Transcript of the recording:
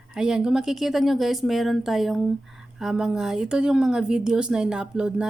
Ayan, kung makikita nyo guys, meron tayong ito yung mga videos na ina-upload.